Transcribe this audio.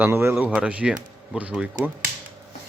Встановили в гаражі буржуйку.